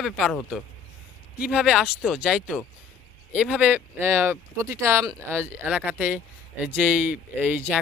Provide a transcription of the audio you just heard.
পার হতো, কিভাবে আসতো যাইতো। এভাবে প্রতিটা এলাকাতে যেই এই।